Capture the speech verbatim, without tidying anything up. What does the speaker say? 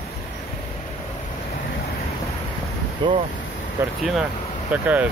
То картина такая же.